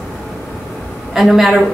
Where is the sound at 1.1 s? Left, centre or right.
Centre.